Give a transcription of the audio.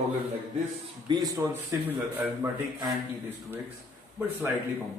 Problem like this based on similar arithmetic and e raised to x, but slightly complex.